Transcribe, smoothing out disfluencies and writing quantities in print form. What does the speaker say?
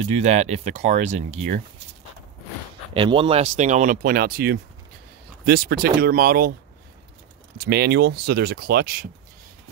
Do that if the car is in gear. And one last thing I want to point out to you, this particular model, it's manual, so there's a clutch.